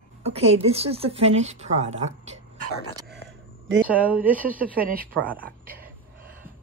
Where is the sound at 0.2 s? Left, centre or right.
Centre.